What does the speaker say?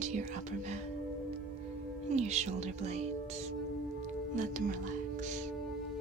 To your upper back and your shoulder blades. Let them relax.